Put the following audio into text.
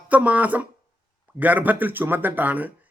10 മാസം ഗർഭത്തിൽ ചുമന്നിട്ടാണ്.